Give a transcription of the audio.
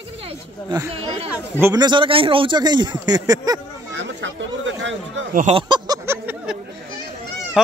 ଭୁବନେଶ୍ୱର କାହିଁ ରହୁଛ କାହିଁକି?